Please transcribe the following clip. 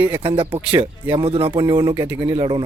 एखादा पक्ष यामधून आपण निवडणूक या ठिकाणी लढवणार?